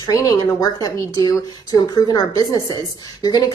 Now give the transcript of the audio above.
Training and the work that we do to improve in our businesses. You're going to